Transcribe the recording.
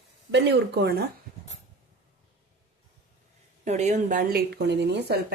ಬನ್ನಿ ಹುರ್ಕೋಣ. ನೋಡಿ, ಒಂದು ಬಾಣಲಿ ಇಟ್ಕೊಂಡಿದ್ದೀನಿ. ಸ್ವಲ್ಪ.